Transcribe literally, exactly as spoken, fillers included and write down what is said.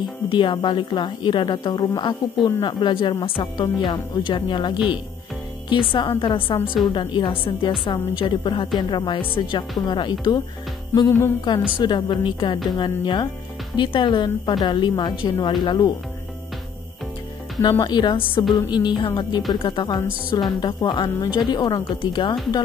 Dia baliklah, Ira datang rumah aku pun nak belajar masak tom yum, ujarnya lagi. Kisah antara Syamsul dan Ira sentiasa menjadi perhatian ramai sejak pengarah itu mengumumkan sudah bernikah dengannya di Thailand pada lima Januari lalu. Nama Ira sebelum ini hangat diperkatakan susulan dakwaan menjadi orang ketiga dalam